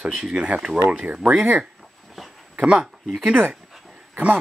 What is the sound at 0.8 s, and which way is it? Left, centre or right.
Speech, right.